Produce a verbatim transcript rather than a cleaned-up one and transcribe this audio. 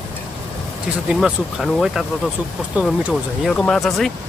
चिसो दिनमा सुप खानु है, तातो तातो सुप कस्तो मिठो हुन्छ। यहाँको माछा चाहिँ।